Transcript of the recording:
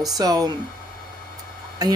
So,